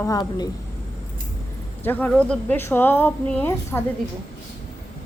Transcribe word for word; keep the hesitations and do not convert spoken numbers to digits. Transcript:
অভাব নেই। যখন রোদ উঠবে সব নিয়ে ছাদে দিব।